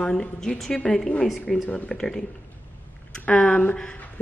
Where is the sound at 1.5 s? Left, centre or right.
Centre.